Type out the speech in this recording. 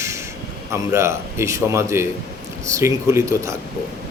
আমরা এই সমাজে শৃঙ্খলিত থাকব।